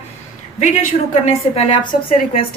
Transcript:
Video शुरू करने से पहले आप सबसे रिक्वेस्ट।